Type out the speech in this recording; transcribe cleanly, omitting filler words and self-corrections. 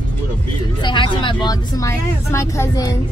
Say hi to my vlog. This is my cousin.